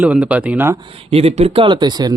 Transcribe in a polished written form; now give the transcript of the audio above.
வந்து பார்த்தீங்கன்னா இது பிற்காலத்தை சேர்ந்த.